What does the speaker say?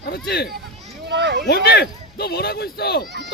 알았지? 원빈! 너 뭐라고 있어?